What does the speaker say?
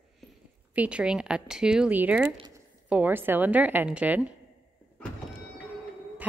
Featuring a 2-liter 4-cylinder engine,